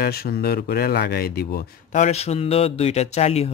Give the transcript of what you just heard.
সুন্দর করে লাগাই দিব। তাহলে সুন্দর দুইটা চালি।